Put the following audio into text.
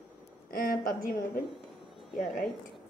PUBG Mobile, yeah, right.